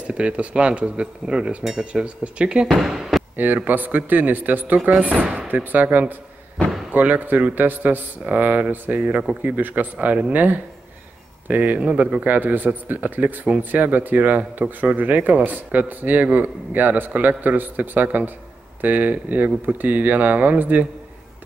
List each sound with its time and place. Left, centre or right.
0.0 s speech: right
1.6 s speech: centre
1.9 s speech: right
2.7 s speech: centre
3.3 s a man's voice: right